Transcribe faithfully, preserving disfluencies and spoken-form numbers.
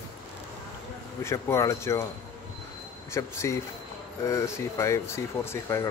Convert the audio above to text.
Bishop കളിച്ചു. Bishop C C five C four C five.